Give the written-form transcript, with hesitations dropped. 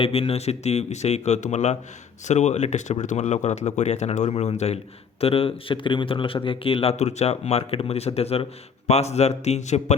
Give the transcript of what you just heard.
Soybean शेतीविषयक तुम्हाला सर्व लेटेस्ट अपडेट तुम्हाला लवकरात लवकर या चॅनलवर मिळून जाईल. तर शेतकरी मित्रांनो, लक्षात घ्या की लातूरच्या मार्केटमध्ये सध्या जर 5350.